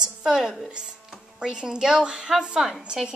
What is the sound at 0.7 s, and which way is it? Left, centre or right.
Music, centre.